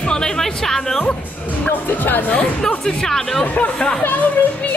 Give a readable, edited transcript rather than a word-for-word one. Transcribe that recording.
Follow my channel. Not a channel. Not a channel.